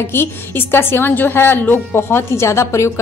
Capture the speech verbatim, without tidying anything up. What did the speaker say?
कि इसका सेवन जो है लोग बहुत ही ज्यादा प्रयोग।